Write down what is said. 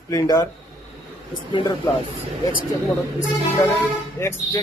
Splendor, Splendor plus, Xtec model, স্প্লেন্ডারের Xtec.